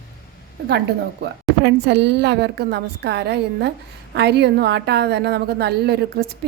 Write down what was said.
കണ്ടു നോക്കുക. ഫ്രണ്ട്സ്, എല്ലാവർക്കും നമസ്കാരം. ഇന്ന് അരിയൊന്നും ആട്ടാതെ തന്നെ നമുക്ക് നല്ലൊരു ക്രിസ്പി